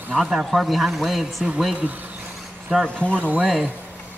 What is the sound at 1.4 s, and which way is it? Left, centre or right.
Speech, centre.